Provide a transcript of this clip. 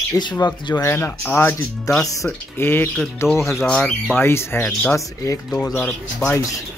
इस वक्त जो है ना आज 10/1/2022 है, 10/1/2022।